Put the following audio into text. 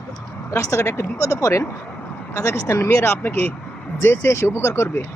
রাস্তাঘাটে একটা বিপদে পড়েন, কাজাকিস্তানের মেয়েরা আপনাকে যে চেয়ে সে উপকার করবে।